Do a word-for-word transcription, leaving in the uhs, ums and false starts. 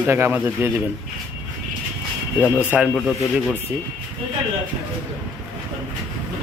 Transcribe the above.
টাকা আমাদের দিয়ে দিবেন। এই আমরা সাইনবোর্ডও তৈরি করছি।